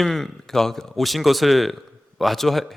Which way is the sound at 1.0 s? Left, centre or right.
Centre.